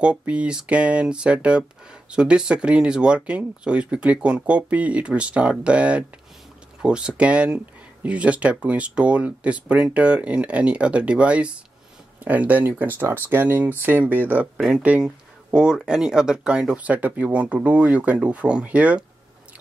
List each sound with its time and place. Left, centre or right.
0.0 s speech: centre